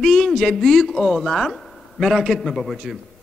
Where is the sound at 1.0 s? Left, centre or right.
Centre.